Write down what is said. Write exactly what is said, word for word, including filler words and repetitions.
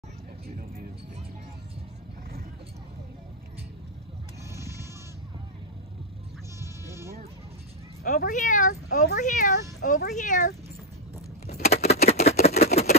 We don't need it. Good work. Over here, over here, over here.